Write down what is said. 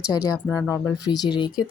চাইলে আপনারা নর্মাল ফ্রিজে রেখে।